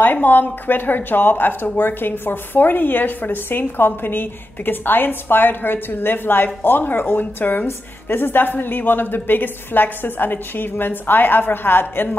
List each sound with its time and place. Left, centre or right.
0.0 s speech: left